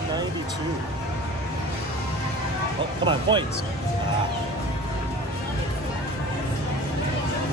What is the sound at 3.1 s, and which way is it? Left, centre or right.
Speech, centre.